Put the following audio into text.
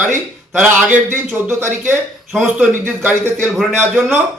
গাড়ি, তারা আগের দিন 14 তারিখে সমস্ত নিজ গাড়িতে তেল ভরে নেওয়ার জন্য।